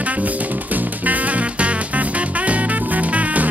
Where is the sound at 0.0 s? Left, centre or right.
Right.